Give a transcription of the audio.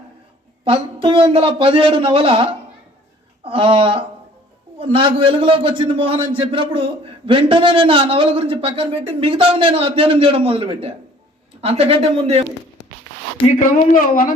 1917 నవల నాకు వెలుగులోకి వచ్చింది మోహన్ అని చెప్పినప్పుడు వెంటనే నేను ఆ నవల గురించి పక్కన పెట్టి మిగతావి నేను అధ్యయనం చేయడం మొదలుపెట్టా. అంతకంటే ముందు ఈ క్రమంలో వనం.